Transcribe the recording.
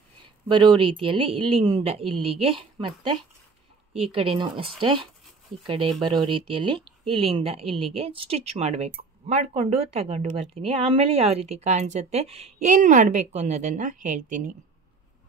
ಬರೋ ರೀತಿಯಲ್ಲಿ ಇಲ್ಲಿಂದ ಇಲ್ಲಿಗೆ, ಮತ್ತು ಈ ಕಡೆನೂ ಅಷ್ಟೇ ಈ ಕಡೆ ಬರೋ ರೀತಿಯಲ್ಲಿ ಇಲ್ಲಿಂದ ಇಲ್ಲಿಗೆ ಸ್ಟಿಚ್ ಮಾಡಬೇಕು. ಮಾಡಿಕೊಂಡು ತಗೊಂಡು ಬರ್ತೀನಿ. ಆಮೇಲೆ ಯಾವ ರೀತಿ ಕಾಣಿಸುತ್ತೆ, ಏನು ಮಾಡಬೇಕು ಅನ್ನೋದನ್ನು ಹೇಳ್ತೀನಿ.